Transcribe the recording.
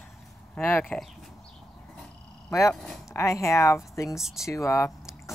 Okay. Well, I have things to